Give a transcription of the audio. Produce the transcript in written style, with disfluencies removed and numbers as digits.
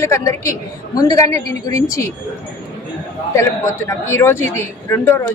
అందరికీ ముందుగానే దీని గురించి తెలుపబోతున్నాం. ఈ రోజు ఇది రెండో రోజు.